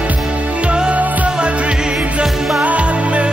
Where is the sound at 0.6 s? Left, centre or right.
Centre.